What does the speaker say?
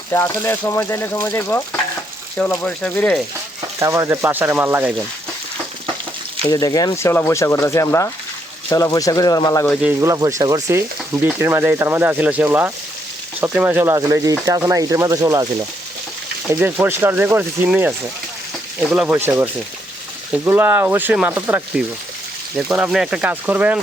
তা আসলে সময় চাইলে সময় যাইব, সেগুলো পরিষ্কার করে তারপরে যে প্লাস্টারে মাল লাগাইবেন। এই যে দেখেন সেগুলো পরিষ্কার করতেছি আমরা, সেগুলো পরিষ্কার করে এবার মাল লাগাই। যে এইগুলো পরিষ্কার করছি, বিটের মাঝে এটার মধ্যে আসছিল শেওলা, সবটির মাঝে শেওলা আসছিল। এই যে ইটটা আছে না, ইটের মধ্যে শেওলা আছিল। এই যে পরিষ্কার যে করছি চিহ্নই আছে, এগুলো পরিষ্কার করছি। এগুলা অবশ্যই মাথাতে রাখতে হইব। যখন আপনি একটা কাজ করবেন।